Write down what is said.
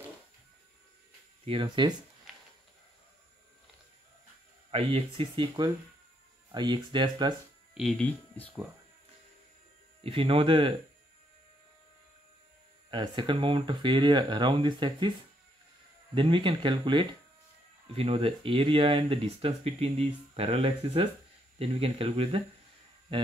Theorem says Ix is equal Ix dash plus AD square. If you know the second moment of area around this axis, then we can calculate, if you know the area and the distance between these parallel axes, then we can calculate the